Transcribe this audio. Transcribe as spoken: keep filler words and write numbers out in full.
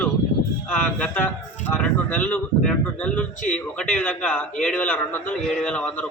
ఆ, గత ఆ, రెండు నెలలు రెండు నెలల నుంచి ఒకటే విధంగా ఏడు వేల రెండు వందలు, ఏడు వేల వంద.